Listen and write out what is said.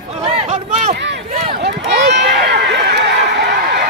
Hold him off! Hold him off!